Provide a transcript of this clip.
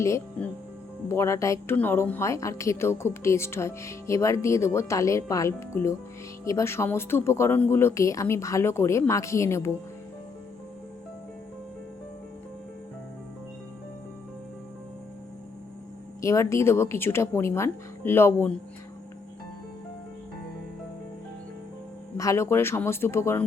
বড়াটা একটু নরম হয় আর খেতেও খুব টেস্ট হয়। এবার দিয়ে দেবো তালের পাল্পগুলো। এবার সমস্ত উপকরণগুলোকে আমি ভালো করে মাখিয়ে নেব। এবার দিয়ে দেবো কিছুটা পরিমাণ লবণ। ভালো করে সমস্ত উপকরণ।